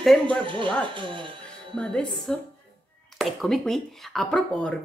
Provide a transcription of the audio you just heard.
Tempo è volato, ma adesso eccomi qui a proporvi.